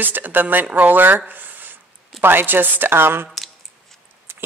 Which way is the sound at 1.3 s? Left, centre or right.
Right.